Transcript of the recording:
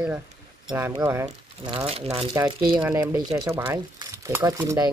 Làm các bạn. Đó, làm cho chuyên anh em đi xe 67 thì có chim đen.